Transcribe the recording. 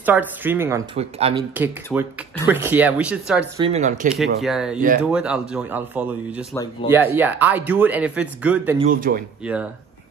Start streaming on Twick. I mean Kick. Twick. Twick, yeah. We should start streaming on Kick, bro. Kick, yeah. You do it, I'll join. I'll follow you. Just like vlogs. Yeah. I do it, and if it's good, then you'll join. Yeah.